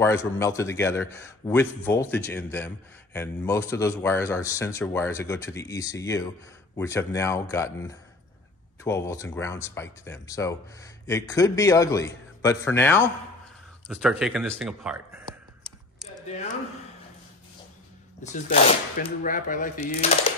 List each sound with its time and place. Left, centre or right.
0.0 s a man's voice: centre
18.3 s speech: left